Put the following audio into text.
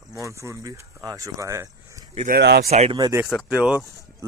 Monsoon भी आ चुका है। इधर आप साइड में देख सकते हो।